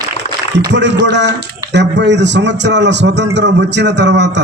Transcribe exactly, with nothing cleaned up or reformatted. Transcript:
ఇప్పటికి కూడా డెబ్బై ఐదు సంవత్సరాల స్వతంత్రం వచ్చిన తర్వాత.